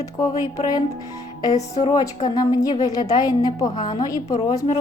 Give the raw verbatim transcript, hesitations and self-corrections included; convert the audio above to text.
Квітковий принт. Сорочка на мені виглядає непогано і по розміру.